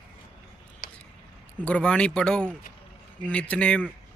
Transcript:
गुरबाणी पढ़ो, नितनेम।